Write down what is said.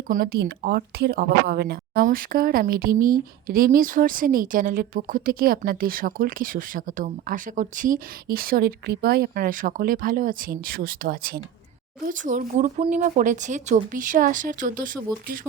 কোনো দিন অর্থের অভাব হবে না। নমস্কার, আমি রিমি, রিমিস ভার্সন এই চ্যানেলের পক্ষ থেকে আপনাদের সকলকে সুস্বাগতম। আশা করছি ঈশ্বরের কৃপায় আপনারা সকলে ভালো আছেন, সুস্থ আছেন। এবছর গুরু পূর্ণিমা পড়েছে 24শে আষাঢ় 1432।